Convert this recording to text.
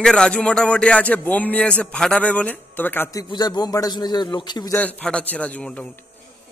রাজু মোটামুটি আছে, বোম নিয়ে এসে ফাটাবে বলে। তবে কার্তিক পূজায় বোম ফাটা শুনেছে, লক্ষ্মী পূজায় ফাটাচ্ছে রাজু মোটামুটি।